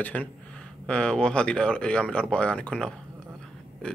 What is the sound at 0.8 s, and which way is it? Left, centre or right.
Speech, centre.